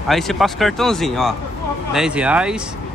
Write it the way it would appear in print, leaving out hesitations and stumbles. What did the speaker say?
Aí você passa o cartãozinho, ó. 10 reais.